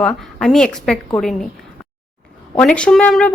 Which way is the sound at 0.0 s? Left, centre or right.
Centre.